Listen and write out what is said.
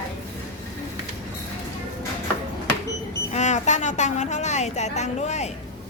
อ้าวตั้นเอาตังค์มาเท่าไหร่ จ่ายตังค์ด้วย